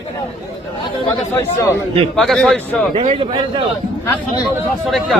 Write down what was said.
পাকা 600, পাকা 600, 700 টাকা।